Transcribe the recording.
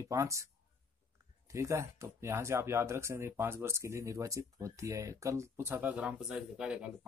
5, ठीक है। तो यहाँ से आप याद रख सकते हैं 5 वर्ष के लिए निर्वाचित होती है। कल पूछा था ग्राम पंचायत का कार्यकाल।